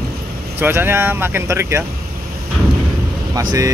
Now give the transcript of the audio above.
Cuacanya makin terik ya. Masih.